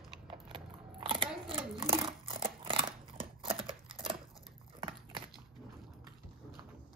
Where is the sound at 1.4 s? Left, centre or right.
Centre.